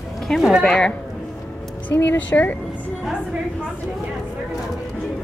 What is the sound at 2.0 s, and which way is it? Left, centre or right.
Speech, left.